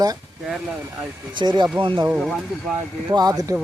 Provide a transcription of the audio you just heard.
கேரளாவில் ஆயிடுச்சு. சரி, அப்போ இந்த வந்து பார்த்துட்டு.